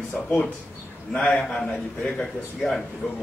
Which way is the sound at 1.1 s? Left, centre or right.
Left.